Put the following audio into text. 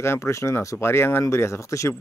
कांय प्रश्न ना, सुपारी आंगान बरी आसा, फक्त शिफ्ट.